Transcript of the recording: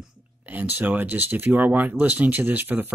And so I just, if you are listening to this for the